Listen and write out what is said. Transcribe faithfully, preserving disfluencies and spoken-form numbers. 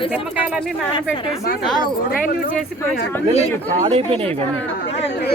నిమ్మకాయలన్నీ నానబెట్టేసి డైల్యూట్ చేసి పోయారు. పాడైపోయినాయి ఇవన్నీ.